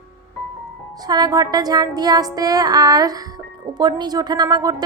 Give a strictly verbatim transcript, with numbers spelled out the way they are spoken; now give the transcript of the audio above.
সারা ঘরটা ঝাড় দিয়ে আসতে আর উপর নিচ ওঠানামা করতে।